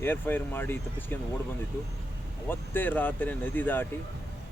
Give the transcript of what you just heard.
Air fire ಮಾಡಿ ತಪ್ಪಿಸ್ಕೊಂಡು ಓಡಿ ಬಂದಿದ್ದು. ಅವತ್ತೇ ರಾತ್ರಿ ನದಿ ದಾಟಿ.